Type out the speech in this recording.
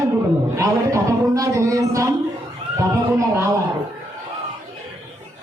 అనుకుంటున్నారు. కాబట్టి తప్పకుండా తెలియజేస్తాం, తప్పకుండా రావాలి.